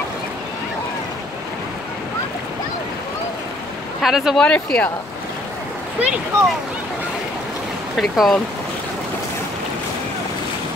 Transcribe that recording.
How does the water feel? Pretty cold. Pretty cold.